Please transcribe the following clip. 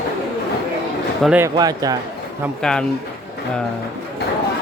ตอนแรกว่าจะทำการ